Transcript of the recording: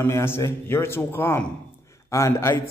I say, you're too calm. And I